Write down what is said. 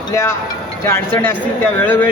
आपल्या ज्या अडचणी असतील त्या वेळोवेळी.